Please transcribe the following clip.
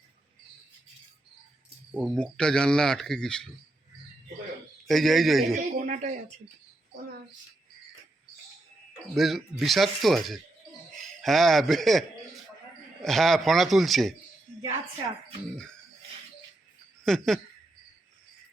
ওর মুখটা জানলা আটকে গেছিল। এই যে, এই যে, এই যে। কোনাটাই আছে। বেশ বিষাক্ত আছে। হ্যাঁ, হ্যাঁ, ফনা তুলছে। জাত সাপ।